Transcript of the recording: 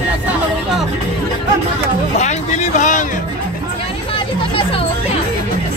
भांग पीली भांग। तो नशा हो गया।